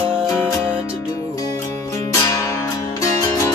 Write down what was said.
To do.